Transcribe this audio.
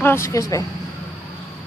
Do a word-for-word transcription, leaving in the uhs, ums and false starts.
Oh, excuse me.